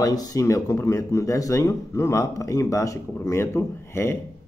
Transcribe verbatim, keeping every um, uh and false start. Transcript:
Lá em cima é o comprimento no desenho, no mapa, e embaixo é o comprimento